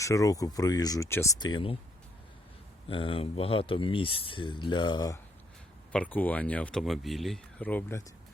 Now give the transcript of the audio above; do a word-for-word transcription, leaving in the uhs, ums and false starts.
Широку проїжджу частину. Е, Багато місць для паркування автомобілів роблять.